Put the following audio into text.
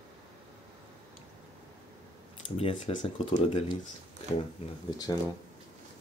Bineînțeles, încă o tură de lins, că de ce nu?